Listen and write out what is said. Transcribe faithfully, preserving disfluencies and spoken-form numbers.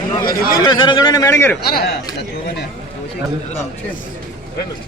సరే చూడండి మేడం గారు.